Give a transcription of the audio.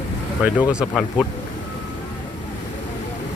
ไปนู้นก็สะพานพุทธ